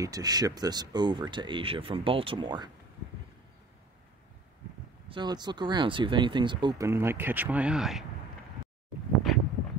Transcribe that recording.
To ship this over to Asia from Baltimore. So let's look around, see if anything's open, might catch my eye.